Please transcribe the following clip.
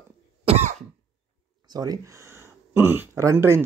Sorry, run range.